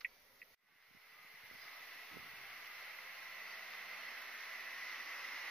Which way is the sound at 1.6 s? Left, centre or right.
Centre.